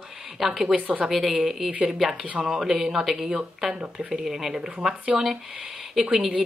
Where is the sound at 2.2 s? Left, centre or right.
Right.